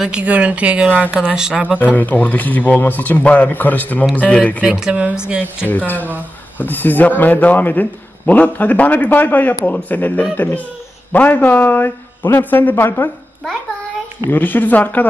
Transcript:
Buradaki görüntüye göre arkadaşlar bakın. Evet, oradaki gibi olması için bayağı bir karıştırmamız gerekiyor. Beklememiz gerekecek galiba. Hadi siz yapmaya devam edin. Bulut hadi bana bir bay bay yap oğlum, senin ellerin temiz. Bay bay. Bulut sen de bay bay. Bye bye. Görüşürüz arkadaşlar.